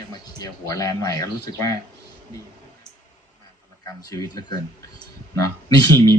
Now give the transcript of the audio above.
มาเคลียร์หัวแลนใหม่ก็รู้สึกว่าดีขึ้น มาประกันชีวิตเหลือเกิน เนาะนี่มี